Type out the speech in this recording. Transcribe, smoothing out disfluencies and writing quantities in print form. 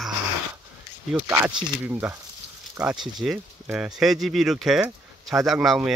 이거 까치집입니다. 까치집. 예, 새집이 이렇게 자작나무에.